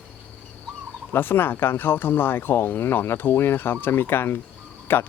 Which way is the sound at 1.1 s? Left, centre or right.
Left.